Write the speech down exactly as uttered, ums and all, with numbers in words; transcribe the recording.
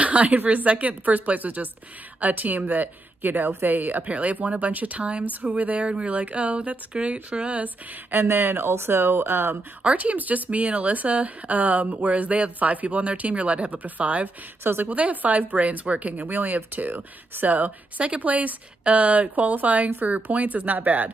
Tied for second. First place was just a team that, you know, they apparently have won a bunch of times who were there, and we were like, oh, that's great for us. And then also, um, our team's just me and Alyssa, um, whereas they have five people on their team. You're allowed to have up to five. So I was like, well, they have five brains working and we only have two. So second place, uh, qualifying for points is not bad.